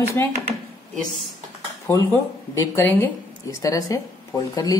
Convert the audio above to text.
इसमें इस फूल को डिप करेंगे, इस तरह से फोल्ड कर लीजिए।